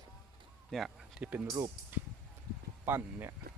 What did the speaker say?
เนี่ยที่เป็นรูป ปั้นเนี่ย